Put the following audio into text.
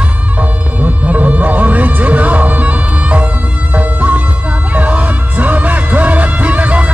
Putra Original. Aja mego wedi teko.